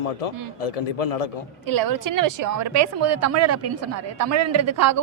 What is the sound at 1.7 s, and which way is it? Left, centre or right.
A woman's voice, right.